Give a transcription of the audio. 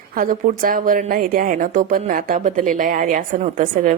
हा जो पुढचा वरंडा इथे आहे ना, तो पण आता बदललेला आहे. आधी असं नव्हतं, सगळं.